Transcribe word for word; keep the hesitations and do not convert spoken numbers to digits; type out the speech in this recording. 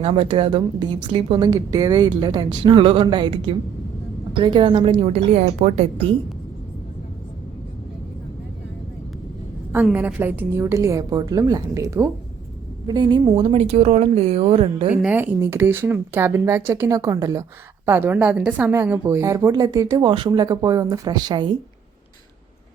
പറ്റിയത്. അതും deep sleep ഒന്നും കിട്ടിയതേ ഇല്ല, ടെൻഷൻ ഉള്ളതുകൊണ്ടായിരിക്കും. അപ്പോഴേക്കതാ നമ്മൾ ന്യൂഡൽഹി എയർപോർട്ട് എത്തി. അങ്ങനെ ഫ്ലൈറ്റ് ന്യൂഡൽഹി എയർപോർട്ടിലും ലാൻഡ് ചെയ്തു. ഇവിടെ ഇനി മൂന്ന് മണിക്കൂറോളം ലേ ഓവർ ഉണ്ട്. പിന്നെ ഇമിഗ്രേഷനും ക്യാബിൻ ബാഗ് ചെക്കിനൊക്കെ ഉണ്ടല്ലോ, അപ്പോൾ അതുകൊണ്ട് അതിന്റെ സമയം അങ്ങ് പോയി. എയർപോർട്ടിലെത്തിയിട്ട് വാഷ്റൂമിലൊക്കെ പോയി ഒന്ന് ഫ്രഷായി.